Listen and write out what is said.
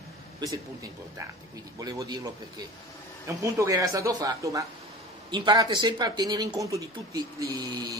Questo è il punto importante, quindi volevo dirlo perché è un punto che era stato fatto, ma imparate sempre a tenere in conto di tutti gli